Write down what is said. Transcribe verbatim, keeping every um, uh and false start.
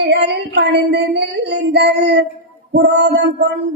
நிழலில் பணிந்து நில்லுங்கள். குரோதம் கொண்டு.